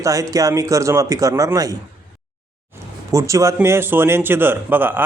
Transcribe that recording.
आहेत की आम्ही कर्जमाफी करणार नाही. पुढची बातमी आहे सोन्यांचे दर. बघा.